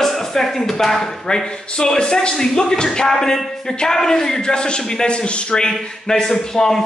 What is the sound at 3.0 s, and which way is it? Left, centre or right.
A man's voice, centre.